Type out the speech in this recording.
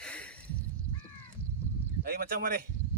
അയ്യ മച്ചാന്മാരെ,